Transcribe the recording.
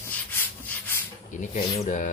Ini kayaknya udah